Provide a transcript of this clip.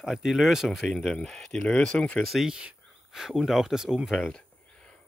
Die Lösung finden. Die Lösung für sich und auch das Umfeld.